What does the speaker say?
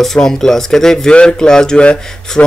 From clause. कहते हैं where clause जो है।